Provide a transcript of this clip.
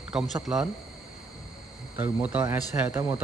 Công suất lớn, từ motor AC tới motor.